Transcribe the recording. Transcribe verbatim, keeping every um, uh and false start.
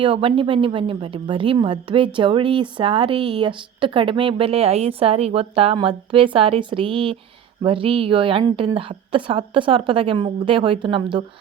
ಅಯ್ಯೋ ಬನ್ನಿ ಬನ್ನಿ ಬನ್ನಿ ಬನ್ನಿ, ಬರೀ ಮದುವೆ ಜವಳಿ ಸಾರಿ ಎಷ್ಟು ಕಡಿಮೆ ಬೆಲೆ, ಐದು ಸಾರಿ ಗೊತ್ತಾ? ಮದುವೆ ಸಾರೀಸ್ ರೀ, ಬರೀ ಎಂಟರಿಂದ ಹತ್ತು ಹತ್ತು ಸಾವಿರ ರೂಪಾಯಿದಾಗೆ ಮುಗ್ದೇ ಹೋಯಿತು ನಮ್ಮದು.